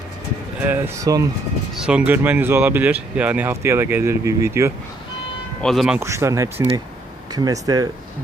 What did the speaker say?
Son görmeniz olabilir. Yani haftaya da gelir bir video. O zaman kuşların hepsini kümeste.